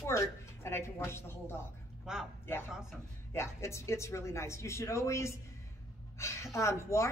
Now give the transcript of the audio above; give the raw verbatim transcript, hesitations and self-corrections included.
Squirt, and I can wash the whole dog. Wow, that's Yeah. awesome. Yeah, it's, it's really nice. You should always um, wash.